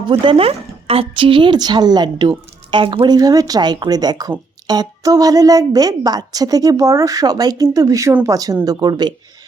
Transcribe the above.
সাবুদানা আর চিড়ের ঝাল লাড্ডু একবার এইভাবে ট্রাই করে দেখো, এত ভালো লাগবে, বাচ্চা থেকে বড় সবাই কিন্তু ভীষণ পছন্দ করবে।